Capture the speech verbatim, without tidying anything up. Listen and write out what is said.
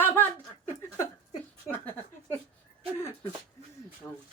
Salamat.